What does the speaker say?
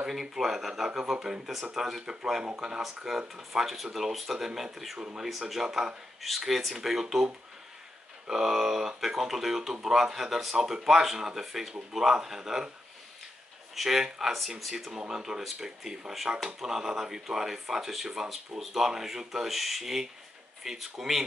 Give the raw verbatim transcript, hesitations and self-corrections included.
A venit ploaia, dar dacă vă permite să trageți pe ploaie mocănească, faceți-o de la o sută de metri și urmăriți săgeata și scrieți-mi pe YouTube, pe contul de YouTube Broadheader sau pe pagina de Facebook Broadheader, ce ați simțit în momentul respectiv. Așa că până data viitoare faceți ce v-am spus. Doamne ajută și fiți cu minte!